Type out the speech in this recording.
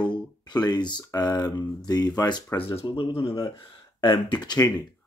Plays the vice president. What was that? Dick Cheney.